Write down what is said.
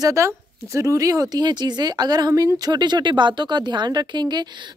ज़्यादा ज़रूरी होती हैं चीज़ें। अगर हम इन छोटी छोटी बातों का ध्यान रखेंगे।